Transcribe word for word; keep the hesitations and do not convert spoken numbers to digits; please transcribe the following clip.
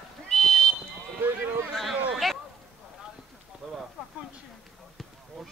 Levá.